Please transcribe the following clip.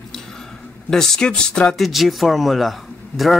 The skip strategy formula. There are